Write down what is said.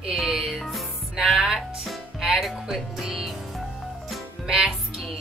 is not adequately masking.